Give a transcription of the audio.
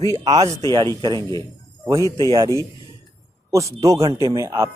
भी आज तैयारी करेंगे वही तैयारी उस 2 घंटे में आप।